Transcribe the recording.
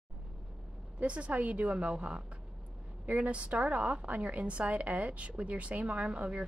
This is how you do a mohawk. You're going to start off on your inside edge with your same arm of your